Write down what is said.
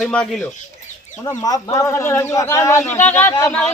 માગી લો. મને માફ કરો. માફ કરજો સંજુ કાકા, નોનજી કાકા, તમારી.